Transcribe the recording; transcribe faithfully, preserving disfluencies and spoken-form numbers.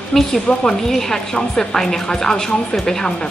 ไม่คิดว่าคนที่แฮ็กช่องเฟยไปเนี่ยเขาจะเอาช่องเฟยไปทำแบบ